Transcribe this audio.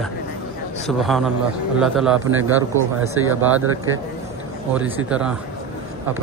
सुबहान अल्लाह। अल्लाह ताला अपने घर को ऐसे ही आबाद रखे और इसी तरह।